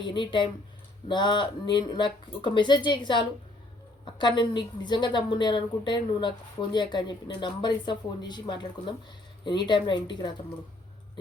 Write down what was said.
Any time నాకు ఒక message చేయక చాలు, అక్క నేను నీకు నిజంగా తమ్ముని అని అనుకుంటే నువ్వు నాకు ఫోన్ చేయక్క అని చెప్పి నేను నంబర్ ఇస్తా, ఫోన్ చేసి మాట్లాడుకుందాం. ఎనీ టైం నా ఇంటికి రా తమ్ముడు.